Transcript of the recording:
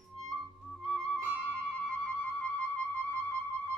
(no speech)